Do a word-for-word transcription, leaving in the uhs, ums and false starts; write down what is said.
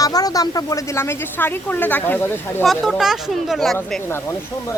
আবারও দামটা বলে দিলাম। এই যে শাড়ি করলে দেখেন কতটা সুন্দর লাগবে। অনেক সুন্দর।